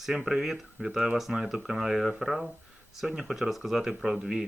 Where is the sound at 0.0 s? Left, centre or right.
Centre.